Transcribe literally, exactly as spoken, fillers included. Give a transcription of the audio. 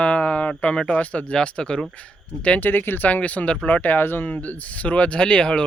Tomato असतात जास्त करून. त्यांचे देखील चांगले सुंदर प्लॉट आहे. अजून सुरुवात झाली आहे हळूहळू.